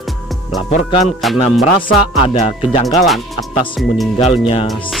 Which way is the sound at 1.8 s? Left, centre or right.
Left.